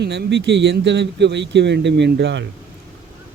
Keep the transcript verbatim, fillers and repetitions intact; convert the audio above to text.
நம்பிக்கை எந்த அளவுக்கு வைக்க வேண்டும் என்றால்.